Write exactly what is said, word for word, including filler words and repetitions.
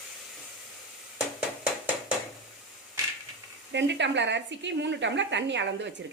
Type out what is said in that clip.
ரெண்டு டம்ளர் அரிசிக்கு மூணு டம்ளர் தண்ணி அளந்து வச்சுருக்கேன்.